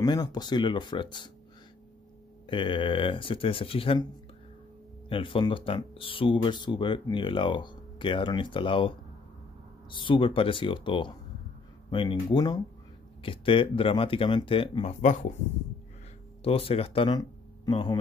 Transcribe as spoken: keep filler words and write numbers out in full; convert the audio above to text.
Menos posible los frets. Eh, si ustedes se fijan, en el fondo están súper, súper nivelados. Quedaron instalados súper parecidos todos. No hay ninguno que esté dramáticamente más bajo. Todos se gastaron más o menos.